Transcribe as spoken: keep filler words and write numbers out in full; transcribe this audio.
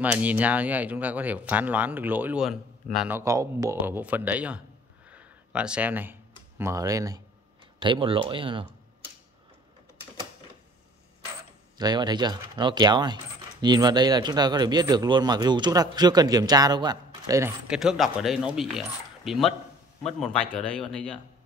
Mà nhìn ra như này chúng ta có thể phán đoán được lỗi luôn là nó có bộ ở bộ phận đấy rồi. Bạn xem này, mở lên này, thấy một lỗi rồi. Đây các bạn thấy chưa, nó kéo này. Nhìn vào đây là chúng ta có thể biết được luôn, mặc dù chúng ta chưa cần kiểm tra đâu các bạn. Đây này, cái thước đọc ở đây nó bị bị mất mất một vạch ở đây, các bạn thấy chưa?